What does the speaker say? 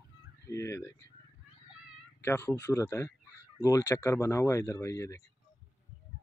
ये देखें क्या खूबसूरत है, गोल चक्कर बना हुआ है इधर भाई, ये देखें।